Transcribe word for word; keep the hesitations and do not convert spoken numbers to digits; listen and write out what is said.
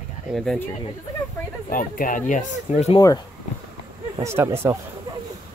An adventure here. Oh God, yes. And there's more. I stopped myself.